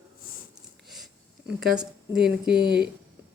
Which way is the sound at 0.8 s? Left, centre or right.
Centre.